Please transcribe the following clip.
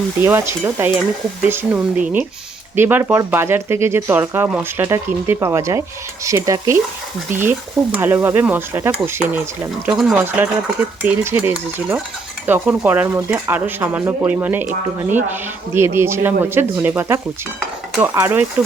দেওয়া ছিল, তাই আমি খুব বেশি নুন দিইনি। দেবার পর বাজার থেকে যে তড়কা মশলাটা কিনতে পাওয়া যায় সেটাকেই দিয়ে খুব ভালোভাবে মশলাটা কষিয়ে নিয়েছিলাম। যখন মশলাটা থেকে তেল ছেড়ে এসেছিলো তখন কড়ার মধ্যে আরও সামান্য পরিমাণে একটুখানি দিয়ে দিয়েছিলাম হচ্ছে ধনেপাতা কুচি। তো আরও একটু।